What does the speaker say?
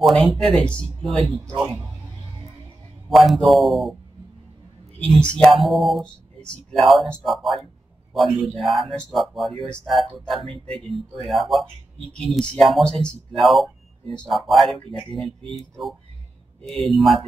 Componente del ciclo del nitrógeno. Cuando iniciamos el ciclado de nuestro acuario, cuando ya nuestro acuario está totalmente llenito de agua y que iniciamos el ciclado de nuestro acuario, que ya tiene el filtro, el